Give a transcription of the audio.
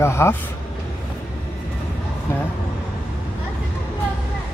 Haff. Ne?